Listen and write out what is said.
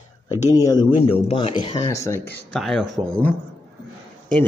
Like any other window, but it has like styrofoam in